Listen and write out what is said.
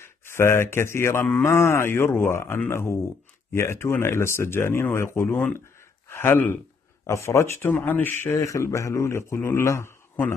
فكثيرا ما يروى أنه يأتون إلى السجانين ويقولون: هل أفرجتم عن الشيخ البهلول؟ يقولون: لا، هنا.